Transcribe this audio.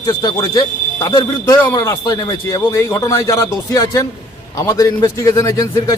চেষ্টা করেছে, তাদের বিরুদ্ধেও আমরা রাস্তায় নেমেছি। এবং এই ঘটনায় যারা দোষী আছেন, আমাদের ইনভেস্টিগেশন এজেন্সির কাছে।